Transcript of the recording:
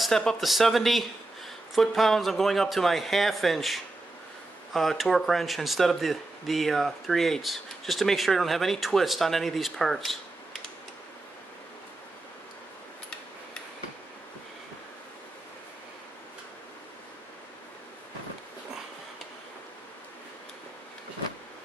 Step up to 70 foot-pounds. I'm going up to my half-inch torque wrench instead of the 3/8, just to make sure I don't have any twist on any of these parts.